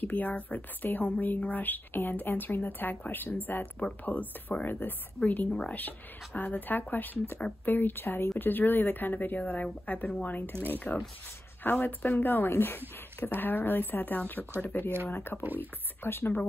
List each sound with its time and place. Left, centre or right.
0.0 s a woman's voice: left
15.4 s speech: right
16.0 s a woman's voice: left